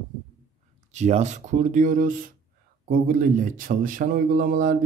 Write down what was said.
Cihaz kur diyoruz. Google ile çalışan uygulamalar.